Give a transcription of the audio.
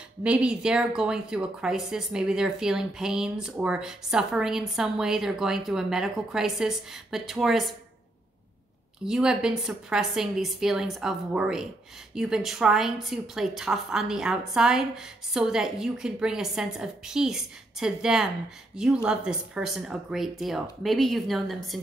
Maybe they're going through a crisis. Maybe they're feeling pains or suffering in some way. They're going through a medical crisis. But Taurus, you have been suppressing these feelings of worry. You've been trying to play tough on the outside so that you can bring a sense of peace to them. You love this person a great deal. Maybe you've known them since